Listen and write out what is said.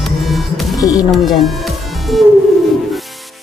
Iinom dyan.